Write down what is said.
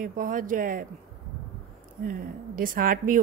बहुत जो है डिसहार्ट भी।